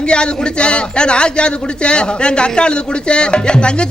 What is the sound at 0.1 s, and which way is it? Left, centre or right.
A man's voice, left.